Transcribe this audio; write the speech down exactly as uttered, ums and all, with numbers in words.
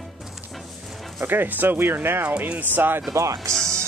Okay, so we are now inside the box.